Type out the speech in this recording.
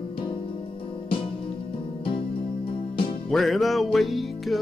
When I wake